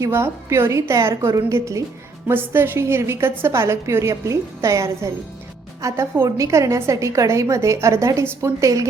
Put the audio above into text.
किंवा प्युरी तयार करून घेतली. मस्त अशी हिरवी कच्च पालक प्युरी आपली तयार झाली. आता फोडणी करण्यासाठी कढईमध्ये अर्धा टीस्पून तेल.